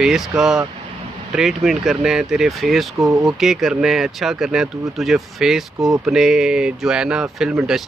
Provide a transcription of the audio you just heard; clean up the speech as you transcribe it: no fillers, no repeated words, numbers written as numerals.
Face का treatment करना है, तेरे फेस को ओके करना है, अच्छा करना है, तू तुझे फेस को अपने जो है ना फिल्म इंडस्ट्री।